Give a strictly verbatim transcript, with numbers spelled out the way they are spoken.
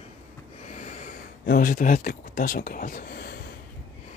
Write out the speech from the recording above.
Joo, sitten on hetki, kun tässä on kävelty.